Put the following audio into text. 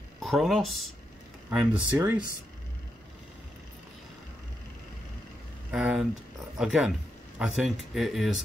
Chronos. I'm the series. And again, I think it is